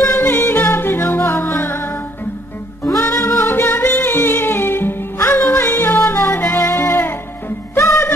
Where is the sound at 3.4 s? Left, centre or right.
Left.